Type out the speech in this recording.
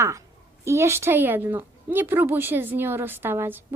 A, i jeszcze jedno. Nie próbuj się z nią rozstawać.